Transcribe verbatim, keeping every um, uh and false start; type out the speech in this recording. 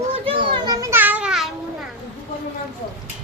আমি ডাল খাইবো না।